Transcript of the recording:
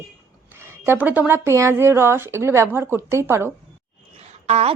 তারপরে তোমরা পেঁয়াজের রস এগুলো ব্যবহার করতেই পারো। আজ।